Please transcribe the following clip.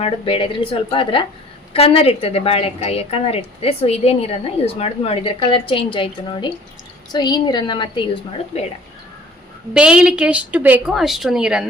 ಮಾಡೋದು ಬೇಡ. ಇದರಲ್ಲಿ ಸ್ವಲ್ಪ ಅದರ ಕನ್ನರ್ ಇರ್ತದೆ, ಬಾಳೆಕಾಯಿಯ ಕನ್ನರ್ ಇರ್ತದೆ. ಸೊ ಇದೇ ನೀರನ್ನು ಯೂಸ್ ಮಾಡೋದು. ನೋಡಿದರೆ ಕಲರ್ ಚೇಂಜ್ ಆಯಿತು ನೋಡಿ. ಸೊ ಈ ನೀರನ್ನು ಮತ್ತೆ ಯೂಸ್ ಮಾಡೋದು ಬೇಡ. ಬೇಯಲಿಕ್ಕೆ ಎಷ್ಟು ಬೇಕೋ ಅಷ್ಟು ನೀರನ್ನು.